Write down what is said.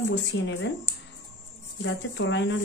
বসিয়ে নেবেন যাতে তলায় না।